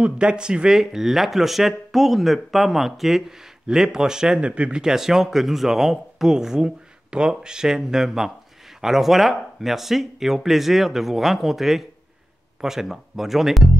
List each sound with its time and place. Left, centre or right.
0.0 s speech: centre